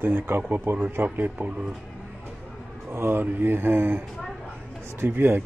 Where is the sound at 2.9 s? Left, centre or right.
Right.